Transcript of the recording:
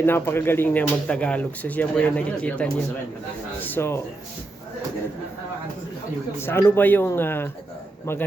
Napakagaling niya magtagalog. So siya po yung nakikita niyo. So, sa ano ba yung maganda?